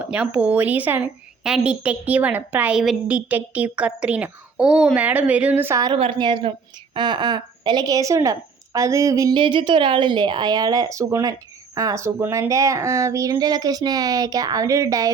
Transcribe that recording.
ഞാൻ പോലീസാണ്, ഞാൻ ഡിറ്റക്റ്റീവാണ്, private detective Katrina. ഓ madam വരുമെന്ന് സാറ് പറഞ്ഞായിരുന്നു. ആ ആ വല്ല കേസുണ്ടോ? അത് വില്ലേജിലത്തെ ഒരാളില്ലേ, അയാളെ സുഗുണൻ. ആ സുഗുണന്റെ വീടിന്റെ ലൊക്കേഷൻ അയക്കാം. അവന്റെ ഒരു.